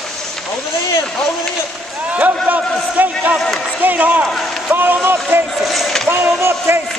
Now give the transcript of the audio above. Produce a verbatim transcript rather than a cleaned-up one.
Hold it in, hold it in. Go, Duncan. Skate, Duncan. Skate hard. Follow him up, Casey. Follow him up, Casey.